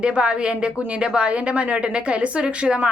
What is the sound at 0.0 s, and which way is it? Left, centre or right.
A woman's voice, centre.